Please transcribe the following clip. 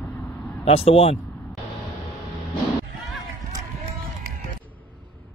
That's the one.